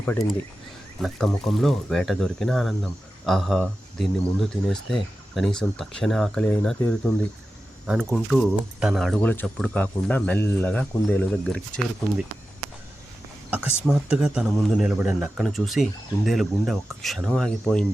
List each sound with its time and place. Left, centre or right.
0.0 s speech: centre
13.5 s a sound: centre
13.8 s speech: centre